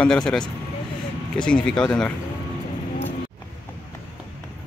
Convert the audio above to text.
Bandera será esa? ¿Qué significado tendrá?